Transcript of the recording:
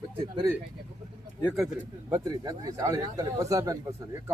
25, 30, 31, 32, 33, 40, 41, 50, 2 50, 51.